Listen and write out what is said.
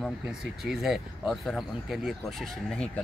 मुमकिन सी चीज़ है और फिर हम उनके लिए कोशिश नहीं करते।